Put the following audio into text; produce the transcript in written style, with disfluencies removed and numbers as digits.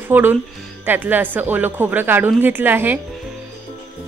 फोडून त्यातलं असं ओलं खोबरं काढून घेतलं आहे.